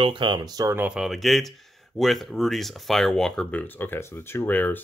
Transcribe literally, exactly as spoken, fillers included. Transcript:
Common, starting off out of the gate with Rudy's Firewalker Boots. Okay, so the two rares.